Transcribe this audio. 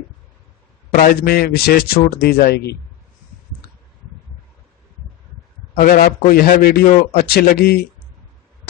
Price में विशेष छूट दी जाएगी। अगर आपको यह वीडियो अच्छी लगी।